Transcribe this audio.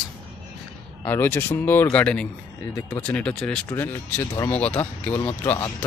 আর রয়েছে সুন্দর গার্ডেনিং। এই দেখতে পাচ্ছেন এটা হচ্ছে রেস্টুরেন্ট, হচ্ছে ধর্মকথা, কেবলমাত্র।